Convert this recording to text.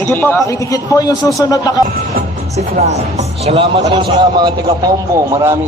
Sige po, pakidikit po yung susunod na Si Franz. Salamat po sa mga taga-Pombo. Maraming